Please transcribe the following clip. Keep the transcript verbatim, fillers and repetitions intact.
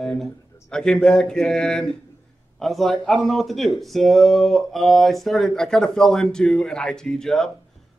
I came back and I was like, I don't know what to do. So uh, I started, I kind of fell into an I T job.